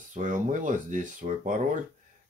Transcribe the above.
Свое мыло, здесь свой пароль.